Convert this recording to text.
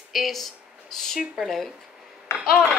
Is super leuk. Oh.